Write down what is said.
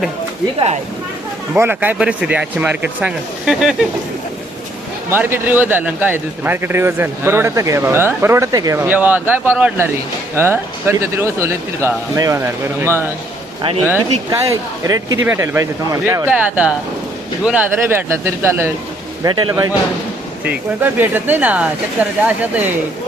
हे काय? बोला, काय परिस्थिती आहे आजची मार्केट सांगा. मार्केट रिवर्स झालं आणि काय दुसरं? मार्केट रिवर्स झालं. परवडत का बाबा? हा? परवडत का बाबा? या काय परवडणार आहे? हा? खर्च तरी वसवले येतील का? नाही होणार, बरोबर. मग? हा? आणि किती काय रेट किती भेटायला पाहिजे तुम्हाला काय रेट काय, आता 2000 भेटला तरी चालेल. वाटतं? भेटायला पाहिजे, ठीक. पण काय भेटत नाही ना, शेतकऱ्याच्या आशात आहे.